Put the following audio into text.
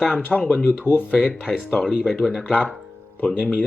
ตามช่องบน YouTube Face Thai Story ไว้ด้วยนะครับ ผมยังมี